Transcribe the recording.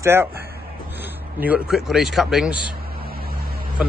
Out, and you've got the quick release couplings from